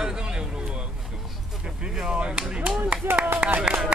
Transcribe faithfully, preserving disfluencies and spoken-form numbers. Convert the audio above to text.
Che figlio.